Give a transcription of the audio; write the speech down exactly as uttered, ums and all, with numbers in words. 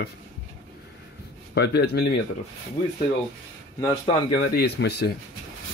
По пять миллиметров. Выставил на штанге на рейсмусе.